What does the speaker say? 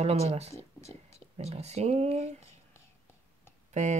No lo muevas. Venga, así.